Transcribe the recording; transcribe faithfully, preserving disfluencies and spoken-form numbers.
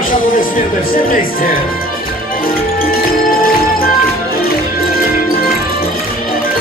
Аплодисменты все вместе.